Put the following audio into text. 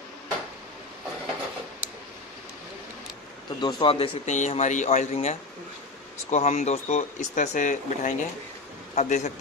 तो दोस्तों आप देख सकते हैं ये हमारी ऑयल रिंग है, इसको हम दोस्तों इस तरह से बिठाएंगे। आप देख सकते